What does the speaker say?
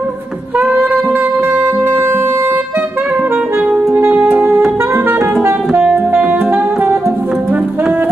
(no speech)